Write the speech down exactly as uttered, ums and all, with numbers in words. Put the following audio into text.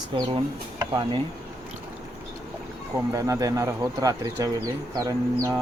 करून पाणी कोंबड्यांना देणार आहोत रात्रीच्या वेळी, कारण.